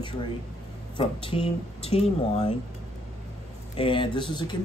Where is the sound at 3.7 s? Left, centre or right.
Centre.